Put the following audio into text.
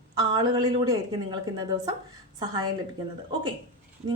ആളുകളിലൂടെ ആയിരിക്കും നിങ്ങൾക്ക് ഇന്നത്തെ ദിവസം സഹായം ലഭിക്കുന്നത്. ഓക്കെ.